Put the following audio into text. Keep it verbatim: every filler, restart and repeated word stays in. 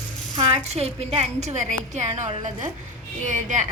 Heart ഷേപ്പിന്റെ അഞ്ച് വെറൈറ്റിയാണ് ഉള്ളത്. ഈ ര-.